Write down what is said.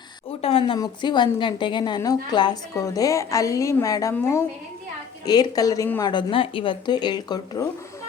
ಊಟವನ್ನು ಮುಗಿಸಿ 1 ಗಂಟೆಗೆ ನಾನು ಕ್ಲಾಸ್ಗೆ ಹೋದೆ. ಅಲ್ಲಿ madam hair colouring ಮಾಡೋದನ್ನ ಇವತ್ತು ಹೇಳ್ಕೊಟ್ರು.